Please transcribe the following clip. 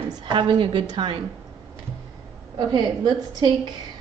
Having a good time. Okay, let's take.